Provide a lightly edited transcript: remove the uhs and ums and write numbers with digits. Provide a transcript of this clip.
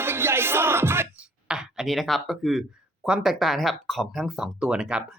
อ่ะอันนี้นะครับก็คือความแตกต่างนะครับของทั้ง 2 ตัวนะครับ